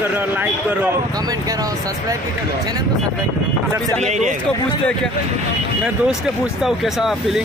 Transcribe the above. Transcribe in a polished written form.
करो, लाइक करो, कमेंट करो, सब्सक्राइब भी करो, चैनल को सब्सक्राइब करो। दोस्त को पूछते हैं क्या, मैं दोस्त को पूछता हूँ कैसा फीलिंग।